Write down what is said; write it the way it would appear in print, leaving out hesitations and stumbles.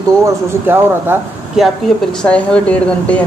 2 वर्षों से क्या हो रहा था कि आपकी जो परीक्षाएं हैं वो 1.5 घंटे।